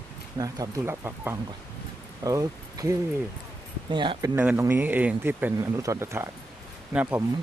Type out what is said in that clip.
นะทำธุระปักปังก่อน โอเค เนี่ยเป็นเนินตรงนี้เองที่เป็นอนุสรณ์สถาน นะผม